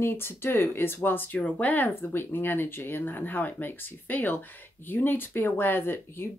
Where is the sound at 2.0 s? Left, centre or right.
Left.